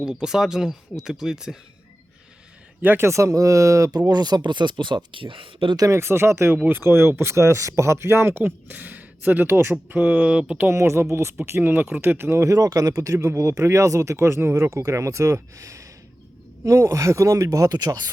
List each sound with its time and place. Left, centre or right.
0.0 s speech: centre
2.8 s speech: right
3.1 s speech: right
4.9 s speech: right
5.9 s speech: right
10.2 s speech: centre
10.7 s speech: right
12.0 s speech: right
12.4 s speech: right
13.0 s speech: right
13.3 s speech: right